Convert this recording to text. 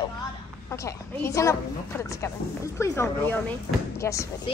Okay, he's gonna put it together. Just please don't video me. Yes, video.